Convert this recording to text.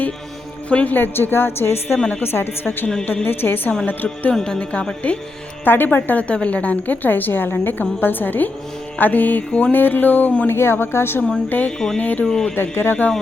Full ఫ్లెడ్జ్గా చేస్తే మనకు satisfaction ఉంటుంది, చేసామన్న తృప్తి ఉంటుంది. కాబట్టి తడి బట్టలతో వెళ్ళడానికి ట్రై చేయాలండి కంపల్సరీ. అది కోనేరులో మునిగే అవకాశం ఉంటే, కోనేరు దగ్గరగా.